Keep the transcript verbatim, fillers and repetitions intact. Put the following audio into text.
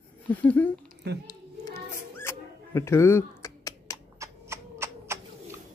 मिठू।